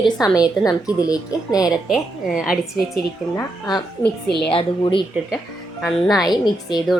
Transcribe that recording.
ഒരു സമയത്ത് നമുക്കിതിലേക്ക് നേരത്തെ അടിച്ചു വെച്ചിരിക്കുന്ന ആ മിക്സില്ലേ അതുകൂടി ഇട്ടിട്ട് നന്നായി മിക്സ് ചെയ്ത്.